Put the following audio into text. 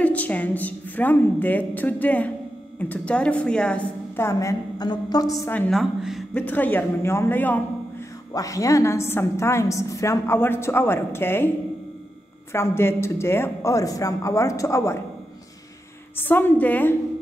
Change from day to day. انتوا بتعرفوا يا ثامن انه الطقس عنا بتغير من يوم ليوم، واحيانا sometimes from hour to hour, okay? From day to day or from hour to hour. Some day.